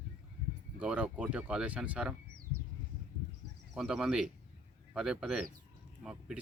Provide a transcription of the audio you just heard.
గౌరవ కోర్టు యొక్క ఆదేశానుసారం కొంతమంది పదే పదే మాకు.